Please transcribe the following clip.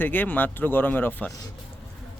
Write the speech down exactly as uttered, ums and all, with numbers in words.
থেকে মাত্র গরমের অফার।